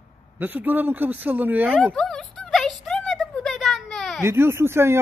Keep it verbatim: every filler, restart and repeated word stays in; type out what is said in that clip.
Nasıl dolabın kapısı sallanıyor Yağmur? Evet baba, üstümü değiştiremedim bu nedenle. Ne diyorsun sen ya?